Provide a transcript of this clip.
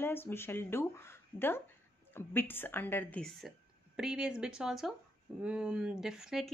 As we shall do the bits under this. Previous bits also definitely.